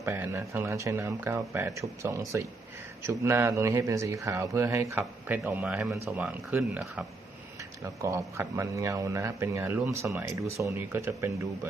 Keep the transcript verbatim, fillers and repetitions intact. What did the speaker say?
แปดนะทางร้านใช้น้ำเก้าแปดชุบสองสี ชุบหน้าตรงนี้ให้เป็นสีขาวเพื่อให้ขับเพชรออกมาให้มันสว่างขึ้นนะครับ แล้วกรอบขัดมันเงานะ เป็นงานร่วมสมัยดูทรงนี้ก็จะเป็นดูแบบ